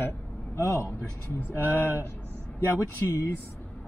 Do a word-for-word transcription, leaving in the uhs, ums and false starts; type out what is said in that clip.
Oh, there's cheese. Uh, yeah, with cheese.